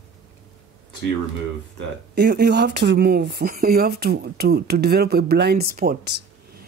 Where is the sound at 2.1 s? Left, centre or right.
Right.